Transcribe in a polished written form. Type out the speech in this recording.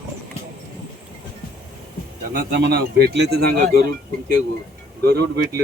त्यांना म्हणा भेटले तर सांगा, गरुड तुमचे गरुड भेटले.